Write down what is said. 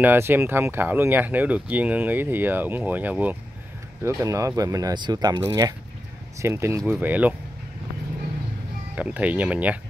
Xem tham khảo luôn nha, nếu được duyên ưng ý thì ủng hộ nhà vườn. Rước em nói về mình sưu tầm luôn nha. Xem tin vui vẻ luôn. Cẩm Thị nhà mình nha.